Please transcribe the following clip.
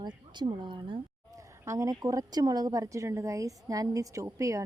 നിറച്ച് മുളകാണ്. അങ്ങനെ കുറച്ച് മുളക് പറിച്ചിട്ടുണ്ട് ഗൈസ്. ഞാനിനി സ്റ്റോപ്പ് ചെയ്യുകയാണ്.